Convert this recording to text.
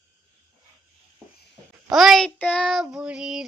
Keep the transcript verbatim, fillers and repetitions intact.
ওই তো বুড়ির।